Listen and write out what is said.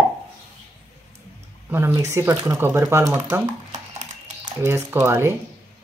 మనం మిక్సీ పట్టుకున్న కొబ్బరి పాలు మొత్తం వేసుకోవాలి.